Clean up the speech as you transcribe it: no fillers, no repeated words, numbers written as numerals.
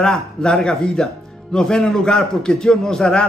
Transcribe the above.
Larga vida. Noveno lugar, porque Dios nos dará.